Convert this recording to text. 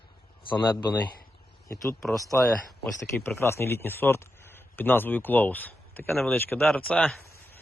Занедбаний. І тут проростає ось такий прекрасний літній сорт під назвою Клоус. Таке невеличке деревце.